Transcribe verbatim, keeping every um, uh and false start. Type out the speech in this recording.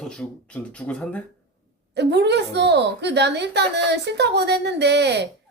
더 주, 주, 주고 산대? 모르겠어. 그 나는 일단은 싫다고는 했는데.